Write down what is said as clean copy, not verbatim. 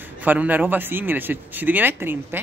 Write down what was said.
Fare una roba simile, cioè ci devi mettere impegno.